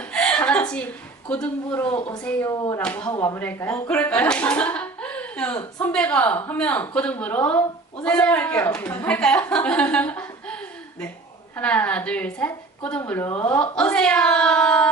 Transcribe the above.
다 같이 고등부로 오세요라고 하고 마무리할까요? 그럴까요? 그냥 선배가 하면 고등부로 오세요 할게요. 할까요? 네. 하나, 둘, 셋. 고등부로 오세요.